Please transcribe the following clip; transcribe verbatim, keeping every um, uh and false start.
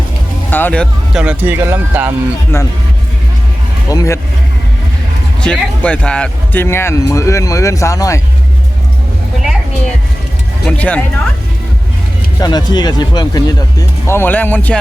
เอาเดี๋ยวเจ้าหน้าที่กำลังตามนั่น ผมเฮ็ด คลิปไว้ถ่าทีมงานมืออื่นมืออื่นสาวน้อย มือแรกนี่ มนเชียน เนาะ เจ้าหน้าที่ก็สิเพิ่มขึ้นอยู่ดอกติอ๋อมื้อแรงมนเชียน